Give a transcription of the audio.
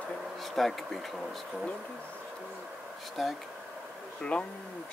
Stag beetle, it's called. Stag. Long.